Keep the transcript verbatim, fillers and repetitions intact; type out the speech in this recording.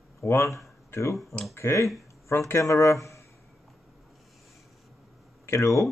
One, two, okay. Front camera. Hello.